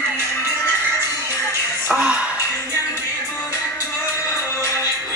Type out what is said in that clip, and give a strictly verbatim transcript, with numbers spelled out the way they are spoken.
Ah.